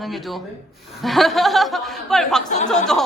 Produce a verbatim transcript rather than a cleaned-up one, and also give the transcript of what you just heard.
반응해줘. 빨리 박수 쳐줘.